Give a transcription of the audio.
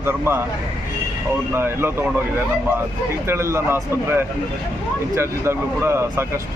ಧರ್ಮ ಅವ್ರನ್ನ ಎಲ್ಲೋ ತೊಗೊಂಡೋಗಿದೆ. ನಮ್ಮ ತೀರ್ಥಹಳ್ಳಿಯಲ್ಲಿ ನನ್ನ ಆಸ್ಪತ್ರೆ ಇನ್ಚಾರ್ಜ್ ಇದ್ದಾಗಲೂ ಕೂಡ ಸಾಕಷ್ಟು.